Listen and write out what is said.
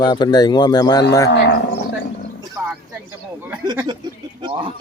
ว่าเพิ่นได้งัวแม่ม่านมา แต่งปากแต่งจมูกไหม